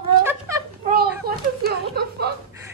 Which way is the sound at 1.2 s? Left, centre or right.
Right.